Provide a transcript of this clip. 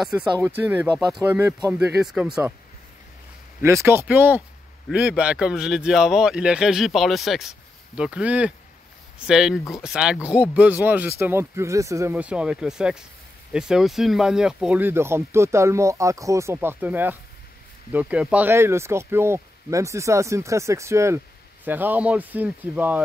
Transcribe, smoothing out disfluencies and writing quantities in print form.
Casser sa routine et il va pas trop aimer prendre des risques comme ça. Le scorpion, lui, bah, comme je l'ai dit avant, il est régi par le sexe. Donc lui, c'est un gros besoin justement de purger ses émotions avec le sexe. Et c'est aussi une manière pour lui de rendre totalement accro son partenaire. Donc pareil, le scorpion, même si c'est un signe très sexuel, c'est rarement le signe qui va